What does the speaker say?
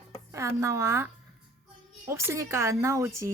왜 안 나와? 없으니까 안 나오지.